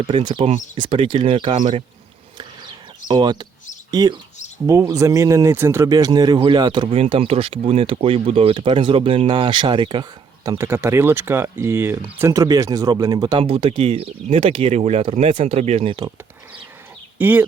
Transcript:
Принципом іспарительної камери. От. І був замінений центробіжний регулятор, бо він там трошки був не такої будови. Тепер він зроблений на шариках. Там така тарілочка і центробіжний зроблений, бо там був такий, не такий регулятор, не центробіжний. Тобто. І